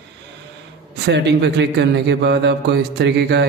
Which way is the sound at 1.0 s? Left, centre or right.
Right.